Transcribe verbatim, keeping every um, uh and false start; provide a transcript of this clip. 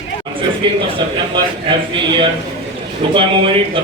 On fifteenth of September every year to commemorate the